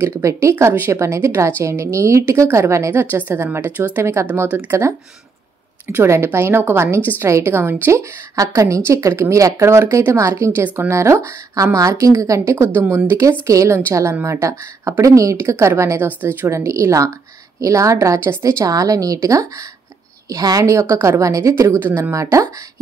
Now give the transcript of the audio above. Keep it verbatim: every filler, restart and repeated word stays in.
దగ్గరికి పెట్టి curve shape అనేది డ్రా చేయండి. నీట్గా కర్వ్ అనేది వచ్చేస్తుంది అనమాట. చూస్తే మీకు అర్థమవుతుంది కదా. చూడండి, పైన ఒక వన్ ఇంచ్ స్ట్రైట్గా ఉంచి అక్కడి నుంచి ఇక్కడికి మీరు ఎక్కడి వరకు అయితే మార్కింగ్ చేసుకున్నారో ఆ మార్కింగ్ కంటే కొద్ది ముందుకే స్కేల్ ఉంచాలన్నమాట. అప్పుడే నీట్గా కర్వ్ అనేది వస్తుంది. చూడండి, ఇలా ఇలా డ్రా చేస్తే చాలా నీట్గా హ్యాండ్ యొక్క కర్వ్ అనేది తిరుగుతుందన్నమాట.